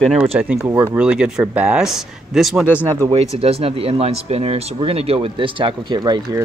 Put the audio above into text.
Spinner, which I think will work really good for bass. This one doesn't have the weights, it doesn't have the inline spinner, so we're gonna go with this tackle kit right here.